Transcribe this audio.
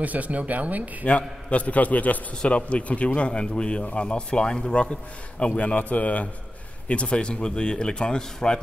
There's no downlink. Yeah, that's because we have just set up the computer and we are not flying the rocket and we are not interfacing with the electronics right.